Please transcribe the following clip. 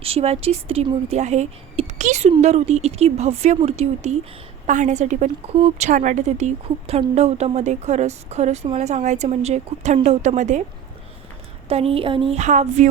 शिवाची स्त्रीमूर्ती आहे. इतकी सुंदर होती, इतकी भव्य मूर्ती होती, पाहण्यासाठी पण खूप छान वाटत होती. खूप थंड होतं मध्ये, खरंच खरंच तुम्हाला सांगायचं म्हणजे खूप थंड होतं मध्ये. आणि हा व्ह्यू.